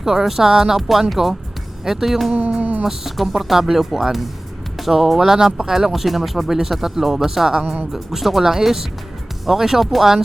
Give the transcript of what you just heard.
Or sa naupuan ko, ito yung mas komportable upuan. So wala na pakialam kung sino mas mabilis sa tatlo, basta ang gusto ko lang is okay siya upuan.